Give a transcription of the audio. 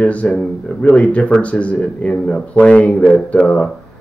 And really differences in playing that.